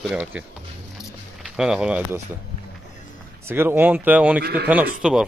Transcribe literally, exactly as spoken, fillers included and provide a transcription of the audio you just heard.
Turing, aka. Mana, hurmatli do'stlar. Sigir o'nta, o'n ikkita tiniq suti bor.